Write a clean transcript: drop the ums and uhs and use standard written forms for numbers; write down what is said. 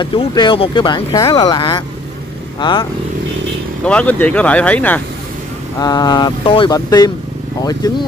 Chú treo một cái bảng khá là lạ. Đó. Cô bác anh chị có thể thấy nè, tôi bệnh tim, hội chứng.